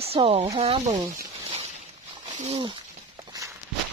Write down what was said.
ส่องหาเบิ่ง